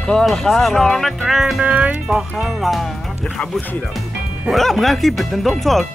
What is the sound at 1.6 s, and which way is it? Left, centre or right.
Speech, right.